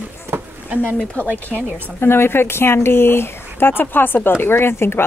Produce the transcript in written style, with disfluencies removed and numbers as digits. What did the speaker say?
And then we put like candy or something. And then we put candy. That's a possibility. We're going to think about